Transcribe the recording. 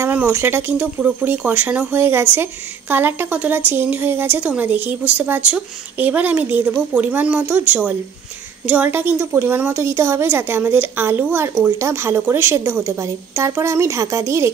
আমার মশলাটা কিন্তু পুরোপুরি কষানো হয়ে গেছে, কালারটা কতটা চেঞ্জ হয়ে গেছে তোমরা দেখেই বুঝতে পারছো। এবার আমি দিয়ে দেবো পরিমাণ মতো জল। জলটা কিন্তু পরিমাণ মতো দিতে হবে যাতে আমাদের আলু আর ওলটা ভালো করে সেদ্ধ হতে পারে। তারপরে আমি ঢাকা দিয়ে রেখে